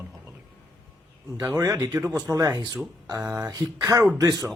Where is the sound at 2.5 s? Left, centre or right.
Right.